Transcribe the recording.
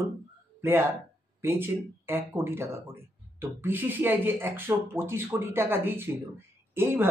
Player পেয়েছেন 1 কোটি টাকা করে। তো বিসিসিআই যে 125 কোটি টাকা দিয়েছিল, এইভাবে।